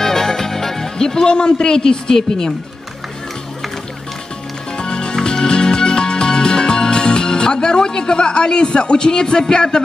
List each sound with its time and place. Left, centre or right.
0.0 s speech: centre
4.7 s music: left